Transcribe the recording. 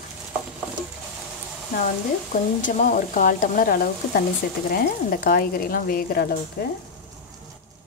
நான் வந்து கொஞ்சமாக ஒரு 1/4 டம்ளர் அளவுக்கு தண்ணி சேர்த்துக்கிறேன், அந்த காய்கறியெல்லாம் வேகிற அளவுக்கு.